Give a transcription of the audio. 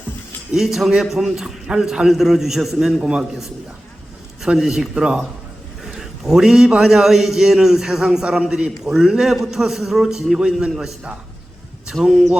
이 정해품 정말 잘 들어주셨으면 고맙겠습니다. 선지식들아, 보리반야의 지혜는 세상 사람들이 본래부터 스스로 지니고 있는 것이다. 정과